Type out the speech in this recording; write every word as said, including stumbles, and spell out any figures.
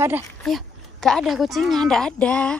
Ada, ayo. Gak ada kucingnya, ndak ada.